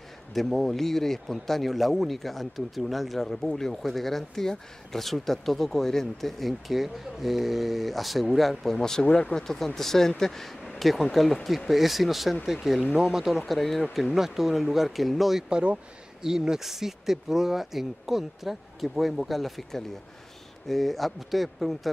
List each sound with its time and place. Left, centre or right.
0.3 s speech: centre
13.5 s speech: centre
15.5 s speech: right
16.2 s speech: centre